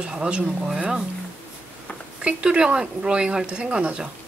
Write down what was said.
잡아주는 거예요. 퀵드로잉 할 때 생각나죠?